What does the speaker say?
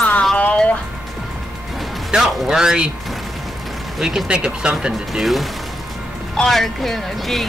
Don't worry. We can think of something to do. Articuno G.